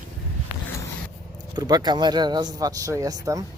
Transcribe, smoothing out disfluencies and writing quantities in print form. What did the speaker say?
Próba kamery, raz, dwa, trzy, jestem.